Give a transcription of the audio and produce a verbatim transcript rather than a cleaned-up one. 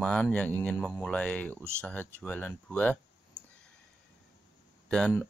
Yang ingin memulai usaha jualan buah dan.